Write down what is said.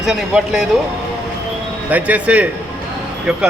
ఇవ్వట్లేదు. దయచేసి ఈ యొక్క.